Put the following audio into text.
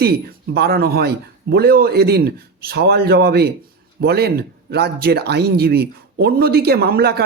বাড়ানো হয় বলেও এদিন সওয়াল জবাবে বলেন রাজ্যের আইনজীবী। অন্যদিকে মামলাকারী।